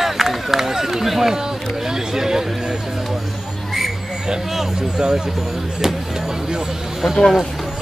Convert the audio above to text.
Me gustaba ver si Decía que tenía. Me gustaba ver si ¿Cuánto vamos?